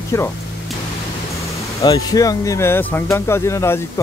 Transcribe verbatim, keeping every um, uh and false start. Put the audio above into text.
킬로미터. 아, 휴양림의 상단까지는 아직도.